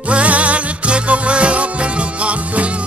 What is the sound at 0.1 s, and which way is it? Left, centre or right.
Music, right.